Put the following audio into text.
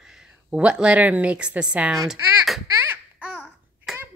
What letter makes the sound K? K?